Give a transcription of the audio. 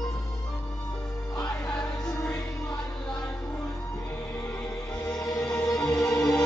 I had a dream my life would be.